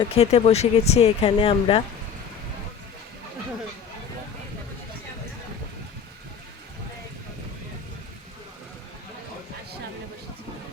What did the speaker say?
খেতে বসে গেছি এখানে আমরা। সামনে বসেছি।